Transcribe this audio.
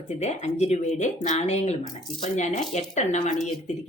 5 രൂപയുടെ നാണയങ്ങളുമാണ്. ഇപ്പം ഞാൻ 8 എണ്ണമാണ് ഈ എടുത്തിരിക്കുന്നത്.